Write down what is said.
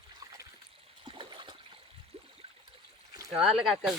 कळालं काका.